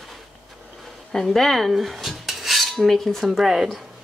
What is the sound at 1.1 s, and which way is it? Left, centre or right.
Cutlery, centre.